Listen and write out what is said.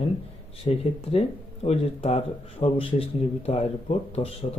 সেক্ষেত্রে ওই যে তার সর্বশেষ নিরূপিত আয়ের উপর 10%